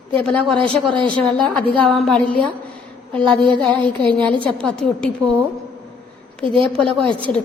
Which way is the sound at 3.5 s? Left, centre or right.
Centre.